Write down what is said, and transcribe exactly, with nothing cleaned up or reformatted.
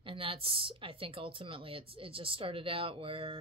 And that's, I think, ultimately it, it just started out where